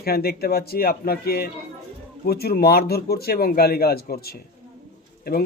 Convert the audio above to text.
এখানে দেখতে পাচ্ছি আপনাকে প্রচুর মারধর করছে এবং গালিগালাজ করছে এবং।